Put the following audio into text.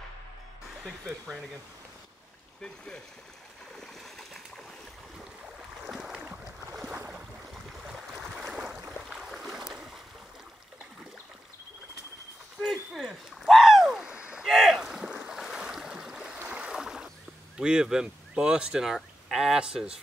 Big fish, Brannigan. Big fish. Big fish! Woo! Yeah! We have been busting our asses.